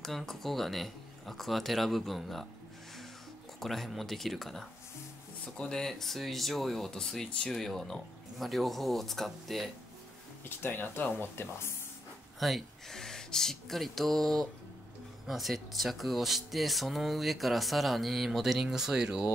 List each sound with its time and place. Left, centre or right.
0.0 s speech: centre
3.5 s speech: centre
5.4 s speech: centre
10.6 s speech: left
12.4 s speech: centre